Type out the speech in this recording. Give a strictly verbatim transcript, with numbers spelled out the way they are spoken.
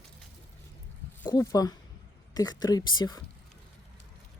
Купа тих трипсів.